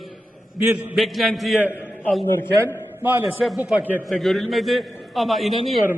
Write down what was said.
Bir beklentiye alınırken maalesef bu pakette görülmedi ama inanıyorum.